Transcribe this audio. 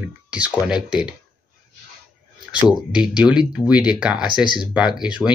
disconnected. So the only way they can access his bag is when